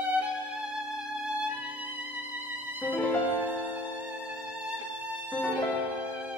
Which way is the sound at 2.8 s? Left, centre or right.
Left.